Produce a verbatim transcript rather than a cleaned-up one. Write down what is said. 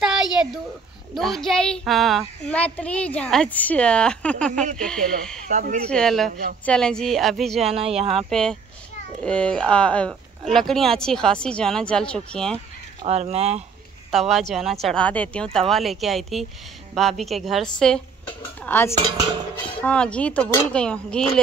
था ये दू दूजा ही। हाँ। मैं त्रीजा। अच्छा। मिल के खेलो सब मिल के। चलो चलें जी, अभी जो है ना यहाँ पे लकड़ियाँ अच्छी खासी जो है ना जल चुकी हैं और मैं तवा जो है ना चढ़ा देती हूँ। तवा लेके आई थी भाभी के घर से आज। हाँ, घी तो भूल गई हूँ, घी ले।